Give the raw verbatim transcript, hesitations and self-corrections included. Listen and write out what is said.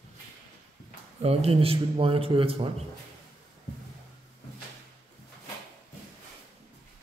Daha geniş bir banyo tuvalet var.